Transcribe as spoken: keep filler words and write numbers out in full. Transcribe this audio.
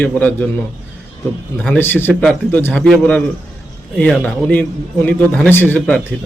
পড়ার জন্য। তো ধানের শীষে প্রার্থী তো ঝাঁপিয়ে পড়ার ইয়া না, উনি উনি তো ধানের শীষের প্রার্থী।